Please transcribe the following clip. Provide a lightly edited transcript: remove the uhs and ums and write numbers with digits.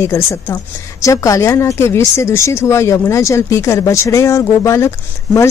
कर सकता। जब कालियानाग के विष से दूषित हुआ यमुना जल पीकर बछड़े और गोबालक मर।